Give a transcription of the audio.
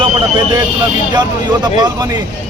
పెద్ద ఎత్తున విద్యార్థులు, యువత పాల్గొని.